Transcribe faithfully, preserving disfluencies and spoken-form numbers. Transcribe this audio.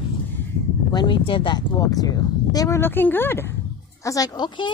When we did that walkthrough, they were looking good. I was like, okay.